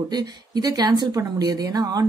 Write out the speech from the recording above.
போட்டு இதை கேன்சல் பண்ண முடியாது, ஏன்னா ஆன்.